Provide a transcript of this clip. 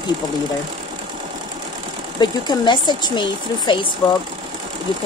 People either. But you can message me through Facebook. You can.